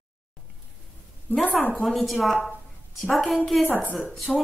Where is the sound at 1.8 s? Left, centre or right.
Centre.